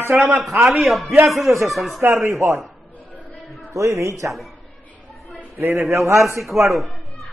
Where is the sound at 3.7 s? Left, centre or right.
Right.